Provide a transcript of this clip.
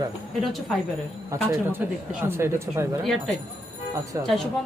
এটা হচ্ছে ফাইবারের, কাঁচের মতো দেখতে সুন্দর। আচ্ছা, এটা হচ্ছে fibre. Air tight. আচ্ছা। 450।